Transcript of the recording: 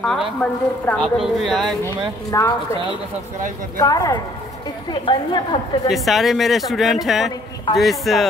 आप मंदिर प्रांगण आप लोग भी आए घूमे, चैनल को सब्सक्राइब कर दें। कारण इससे अन्य भक्तगण ये सारे मेरे स्टूडेंट हैं जो इस।